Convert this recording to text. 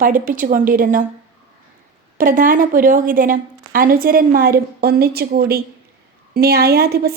പഠിപ്പിച്ചുകൊണ്ടിരുന്നു. പ്രധാന പുരോഹിതനും അനുചരന്മാരും ഒന്നിച്ചുകൂടി ന്യായാധിപ.